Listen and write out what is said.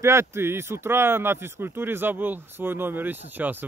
Опять ты и с утра на физкультуре забыл свой номер, и сейчас.